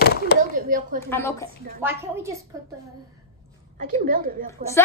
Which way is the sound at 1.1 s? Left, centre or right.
Centre.